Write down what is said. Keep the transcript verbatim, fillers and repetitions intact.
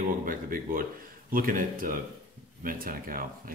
Welcome back to the Big Board. Looking at uh, Mantenokow.